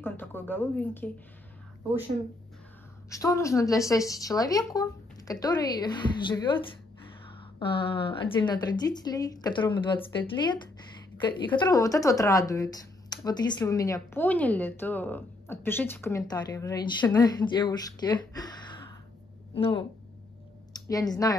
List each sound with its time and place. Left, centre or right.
0.0 s a woman's voice: centre
3.1 s speech: centre